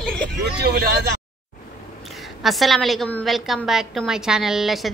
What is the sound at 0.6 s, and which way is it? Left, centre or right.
Speech, right.